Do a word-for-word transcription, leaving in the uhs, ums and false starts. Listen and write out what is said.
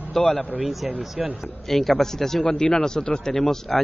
Toda la provincia de Misiones. En capacitación continua nosotros tenemos